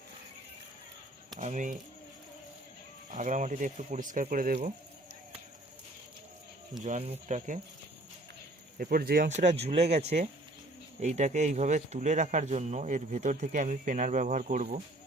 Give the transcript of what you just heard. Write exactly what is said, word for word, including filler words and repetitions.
আমি আগড়া মাটিতে একটু পরিষ্কার করে দেব জয়েন্ট মুখটাকে। এরপর যে অংশটা ঝুলে গেছে এইটাকে এইভাবে তুলে রাখার জন্য এর ভেতর থেকে আমি পেনার ব্যবহার করব।